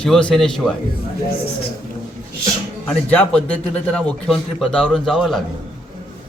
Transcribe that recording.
शिवसेनेशिवाय आणि ज्या पद्धतीनं त्यांना मुख्यमंत्री पदावरून जावं लागलं.